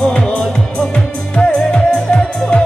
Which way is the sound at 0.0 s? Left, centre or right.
Centre.